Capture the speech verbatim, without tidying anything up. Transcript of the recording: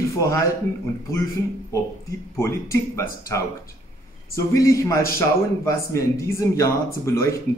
Vorhalten und prüfen, ob die Politik was taugt. So will ich mal schauen, was mir in diesem Jahr zu beleuchten.